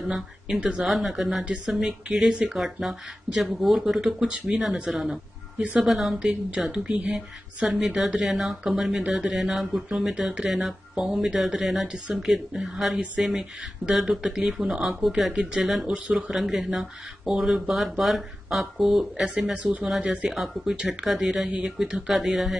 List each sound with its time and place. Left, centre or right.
0.0 s speech: centre
0.6 s speech: centre
0.8 s speech: centre
11.9 s speech: centre
20.2 s speech: centre
20.7 s speech: centre
21.0 s speech: centre